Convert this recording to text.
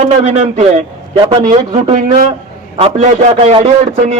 विनंती आहे की आपण एकजुटीनं आपल्या ज्या काही अडीअडचणी.